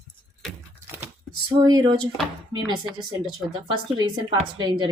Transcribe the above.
So ఈరోజు మీ messages ఏంటో చూద్దాం. ఫస్ట్ రీసెంట్ పాస్ట్లో ఏం జరిగింది?